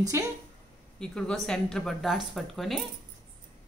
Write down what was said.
నుంచి ఇక్కడ centre dots పట్టుకొని.